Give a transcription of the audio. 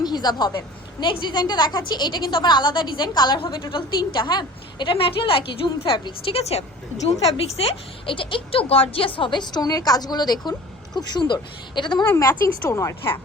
হিজাব হবে। নেক্সট ডিজাইনটা দেখাচ্ছি, এটা কিন্তু আবার আলাদা ডিজাইন, কালার হবে টোটাল তিনটা। হ্যাঁ, এটা ম্যাটেরিয়াল একই, জুম ফ্যাব্রিক্স, ঠিক আছে? জুম ফ্যাব্রিক্সে এটা একটু গর্জিয়াস হবে, স্টোনের কাজগুলো দেখুন খুব সুন্দর। এটা তো মনে হয় matching stone work. হ্যাঁ।